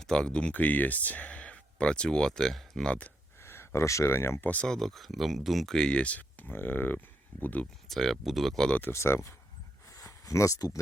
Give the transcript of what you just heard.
Так, думки є працювати над розширенням посадок. Думки є. Це я буду викладати все в наступних.